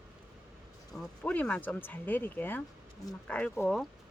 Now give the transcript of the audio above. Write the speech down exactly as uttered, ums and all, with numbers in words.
어, 뿌리만 좀 잘 내리게 조금만 깔고.